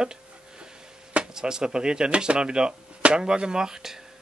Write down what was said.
Das heißt, repariert ja nicht, sondern wieder gangbar gemacht.